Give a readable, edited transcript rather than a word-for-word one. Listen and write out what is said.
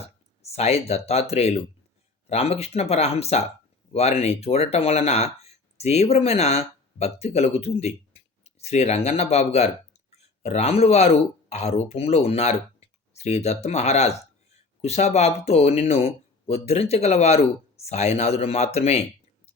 సాయి దత్తాత్రేయులు, రామకృష్ణ పరమహంస వారిని చూడటం వలన తీవ్రమైన భక్తి కలుగుతుంది. శ్రీ రంగన్న బాబు గారు, రాములు వారు ఆ రూపంలో ఉన్నారు. శ్రీ దత్త మహారాజ్ కుశాబాబుతో నిన్ను ఉద్ధరించగలవారు సాయినాథుడు మాత్రమే.